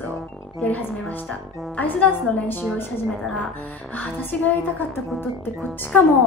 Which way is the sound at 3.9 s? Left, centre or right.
Left.